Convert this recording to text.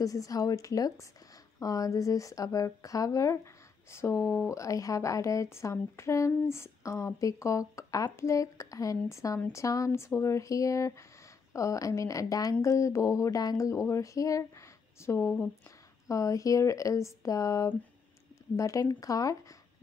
This is how it looks. This is our cover. So I have added some trims, peacock applique and some charms over here. I mean a dangle, boho dangle over here. So here is the button card.